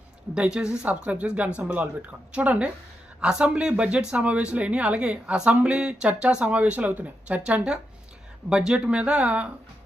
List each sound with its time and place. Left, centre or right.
0.3 s speech: centre